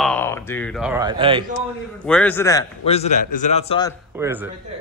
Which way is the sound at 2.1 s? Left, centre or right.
Centre.